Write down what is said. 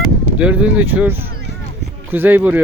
Dördüncü tur Kuzey vuruyor.